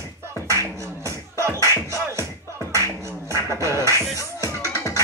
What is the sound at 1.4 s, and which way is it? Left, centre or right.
Music, right.